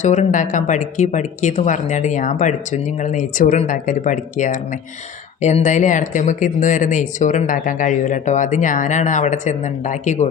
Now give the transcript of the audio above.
ചോറുണ്ടാക്കാൻ പഠിക്ക് പഠിക്കുകയെന്ന് പറഞ്ഞാണ്ട് ഞാൻ പഠിച്ചു. നിങ്ങൾ നെയ്ച്ചോറ് ഉണ്ടാക്കൽ പഠിക്കുക. എന്തായാലും ഏടത്തിയമ്മക്ക് ഇന്ന് വരെ നെയ്ച്ചോറ് ഉണ്ടാക്കാൻ കഴിയൂല കേട്ടോ. അത് ഞാനാണ് അവിടെ ചെന്ന് ഉണ്ടാക്കി.